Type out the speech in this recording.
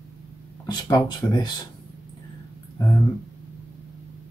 Spouts for this.